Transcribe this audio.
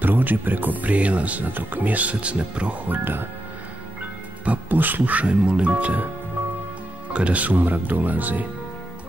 Prođi preko prijelaza dok mjesec ne prohoda, pa poslušaj, molim te, kada sumrak dolazi.